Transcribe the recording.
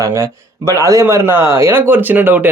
But அதே மாதிரி எனக்கு ஒரு சின்ன டவுட்.